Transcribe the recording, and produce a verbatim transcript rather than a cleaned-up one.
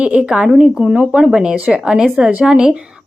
એ કાનૂની ગુનો પણ બને છે અને સજાને.